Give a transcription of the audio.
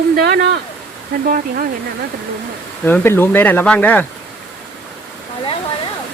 มเด้อเนาะท่านบอที่เขาเห็นน่ะมันเป็นหลุมอะ เออมันเป็นหลุมเลยนะระวังเด้อ พอแล้วพอแล้ว